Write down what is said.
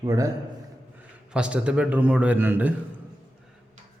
ഇവിടെ ഫസ്റ്റത്തെ ബെഡ്റൂം ഇവിടെ വരുന്നുണ്ട്.